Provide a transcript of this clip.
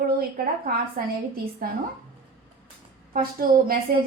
ఇప్పుడు ఇక్కడ కార్డ్స్ అనేవి తీస్తాను. First message.